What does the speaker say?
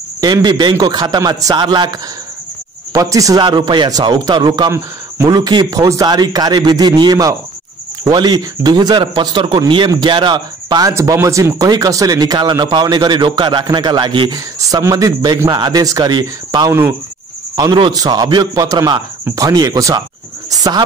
MB ब्याङ्कको खातामा 4,25,000 रुपैयाँ छ। उक्त रकम मुलुकी फौजदारी कार्यविधि नियमावली 2075 को नियम 11(5) बमोजिम कोही कसैले निकाल्न नपाउने गरी रोक्का राख्नका लागि सम्बन्धित ब्याङ्कमा आदेश गरी पाउनु अनुरोध छ, अभियोग पत्रमा भनिएको छ। शाह।